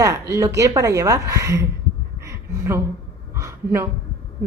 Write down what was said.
¿Lo quiere para llevar? No, no.